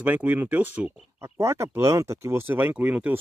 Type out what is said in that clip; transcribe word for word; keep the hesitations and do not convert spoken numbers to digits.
Vai incluir no teu suco. A quarta planta que você vai incluir no teu